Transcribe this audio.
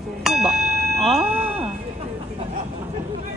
해봐. 아.